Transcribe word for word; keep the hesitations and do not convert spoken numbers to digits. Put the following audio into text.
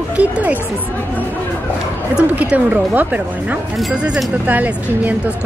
Poquito excesivo. Es un poquito un robo, pero bueno. Entonces el total es quinientos.